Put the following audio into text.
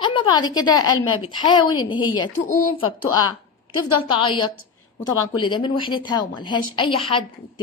اما بعد كده ألما بتحاول ان هي تقوم فبتقع، تفضل تعيط، وطبعا كل ده من وحدتها وملهاش اي حد.